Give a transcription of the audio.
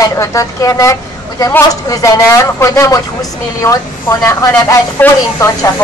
15-öt kérnek, úgyhogy most üzenem, hogy nem hogy 20 milliót, hanem egy forintot se.